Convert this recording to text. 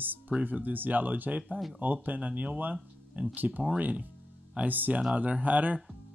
Preview this yellow JPEG, open a new one, and keep on reading. I see another header.